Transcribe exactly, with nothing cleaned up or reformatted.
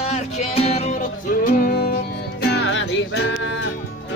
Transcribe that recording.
Derken unuttum galiba.